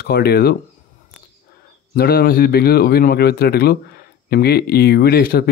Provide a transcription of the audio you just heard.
Quality ಇರೋದು. ನೋಡೋಣ, ಇದು ಬೆಂಗಳೂರು ಹೂವಿನ ಮಾರ್ಕೆಟ್ ರೇಟ್ಗಳು. ನಿಮಗೆ ಈ ವಿಡಿಯೋ ಇಷ್ಟ.